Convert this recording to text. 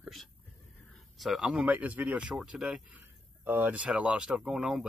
So I'm gonna make this video short today. I just had a lot of stuff going on, but.